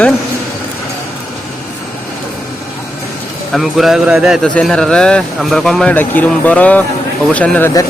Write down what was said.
আমি ঘুরায় ঘুরায় দেয় তো সেনারে আমরা কোম্পানিটা কিরম বড় অবশ্যই দেখ।